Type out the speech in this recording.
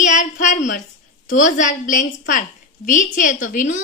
Are farmers, those are blanks farm. We છે તો વીનું.